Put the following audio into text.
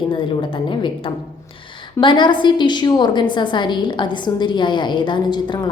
ന്നതിലൂടെ തന്നെ വ്യക്തം. Banarasi tissue organza സാരിയിൽ അതിസുന്ദരിയായ ഏതാനും ചിത്രങ്ങളാണ്.